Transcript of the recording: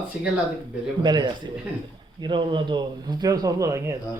ಸಿಗಲ್ಲ, ಅದಕ್ಕೆ ಬೆಲೆ. ಬೆಲೆ ಜಾಸ್ತಿ ಬರುತ್ತೆ. ಇರೋರು ಅದು ಉಪಯೋಗಿಸೋರ್ಗು ಅದು ಹಂಗೆ ಅದು.